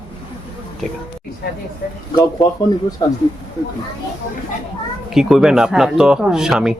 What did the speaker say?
ঠিক আছে। কি কইবেন, আপনার তো স্বামী।